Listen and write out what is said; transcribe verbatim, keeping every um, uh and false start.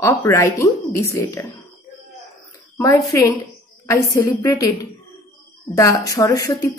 Of writing this letter. My friend, I celebrated the Saraswati.